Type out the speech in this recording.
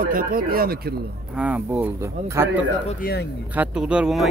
Kapot yana kirli. Ha, bo'ldi. Qattiq kapot yangi. Qattiq udar bo'lmagan.